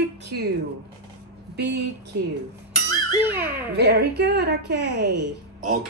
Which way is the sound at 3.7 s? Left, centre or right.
Right.